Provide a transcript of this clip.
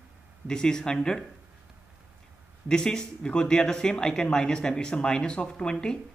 This is 100. This is, because they are the same, I can minus them. It's a minus of 20.